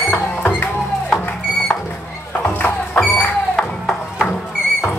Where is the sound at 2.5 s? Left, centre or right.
Left.